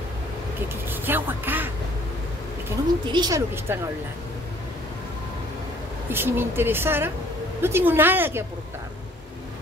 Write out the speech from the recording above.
¿Qué hago acá? Es que no me interesa lo que están hablando. Y si me interesara, no tengo nada que aportar.